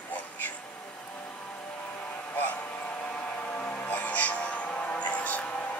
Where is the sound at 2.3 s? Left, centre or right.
Left.